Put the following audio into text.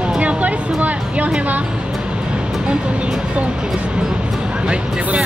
でもこれすごい、ヨヘは本当に尊敬してます。はい、ということで。